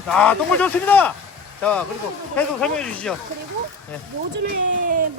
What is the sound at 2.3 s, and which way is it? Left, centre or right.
Speech, centre.